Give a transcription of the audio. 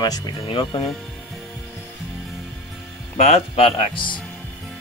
همش می‌ره. نگاه کنیم. بعد برعکس.